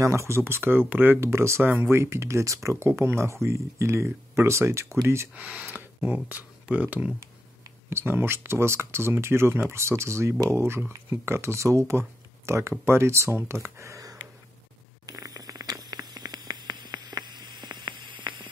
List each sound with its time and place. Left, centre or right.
0.0 s speech: right
0.8 s speech: right
1.2 s speech: right
5.3 s speech: right
7.9 s speech: right
15.0 s patter: right
17.1 s a sound: right